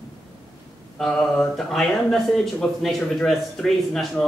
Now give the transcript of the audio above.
The IM message with nature of address 3 is the National